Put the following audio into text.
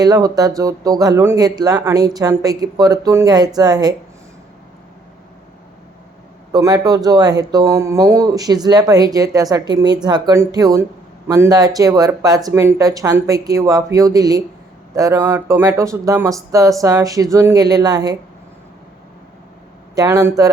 होता जो तो घालून घेतला आणि छानपैकी परतून घ्यायचा आहे. टोमॅटो जो आहे तो मऊ शिजल्या पाहिजे, त्यासाठी मी झाकण ठेवून मंद आचेवर 5 मिनटं छानपैकी वाफ येऊ दिली. तर टोमॅटोसुद्धा मस्त असा शिजून गेलेला आहे. त्यानंतर.